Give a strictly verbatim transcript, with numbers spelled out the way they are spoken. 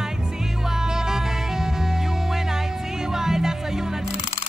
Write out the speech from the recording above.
I T Y, U N I T Y, that's a unity.